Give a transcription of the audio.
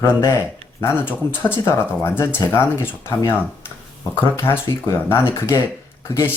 그런데 나는 조금 처지더라도 완전 제거하는 게 좋다면 뭐 그렇게 할 수 있고요. 나는 그게.